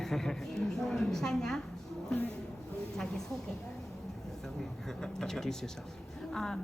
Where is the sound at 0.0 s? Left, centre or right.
Centre.